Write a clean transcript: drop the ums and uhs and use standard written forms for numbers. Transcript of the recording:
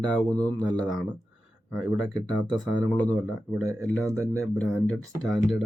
ഉണ്ടാകുന്നതും നല്ലതാണ്. ഇവിടെ കിട്ടാത്ത സാധനങ്ങളൊന്നുമല്ല, ഇവിടെ എല്ലാം തന്നെ ബ്രാൻഡഡ് സ്റ്റാൻഡേർഡ്.